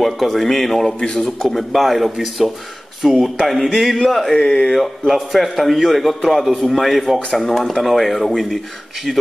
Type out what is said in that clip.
Qualcosa di meno, l'ho visto su Come Buy, l'ho visto su Tiny Deal e l'offerta migliore che ho trovato su MyFox a 99 euro, quindi cito.